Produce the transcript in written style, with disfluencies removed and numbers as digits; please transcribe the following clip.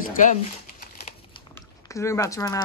It's good. Because we're about to run out.